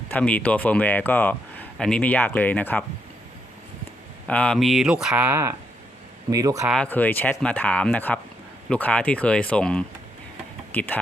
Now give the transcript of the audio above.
ถ้ามีตัวเฟิร์มแวร์ก็อันนี้ไม่ยากเลยนะครับ มีลูกค้าเคยแชทมาถามนะครับ ลูกค้าที่เคยส่ง กีต